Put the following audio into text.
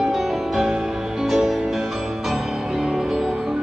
(no speech)